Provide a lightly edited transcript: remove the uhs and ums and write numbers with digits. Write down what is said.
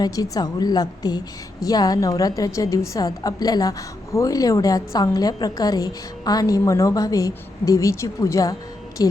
चाहूल लागते. या नवरात्राच्या दिवसात आपल्याला होईल एवढ्या चांगल्या प्रकारे आणि मनोभावे देवीची पूजा केली.